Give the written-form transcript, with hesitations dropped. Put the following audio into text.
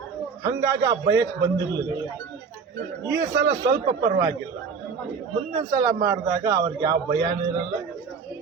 ಹಂಗಾಗಿ ಆ ಭಯಕ್ಕೆ ಬಂದಿರಲಿಲ್ಲ. ಈ ಸಲ ಸ್ವಲ್ಪ ಪರವಾಗಿಲ್ಲ. ಮುಂದಿನ ಸಲ ಮಾಡಿದಾಗ ಅವ್ರಿಗೆ ಯಾವ ಭಯನೂ ಇರಲ್ಲ.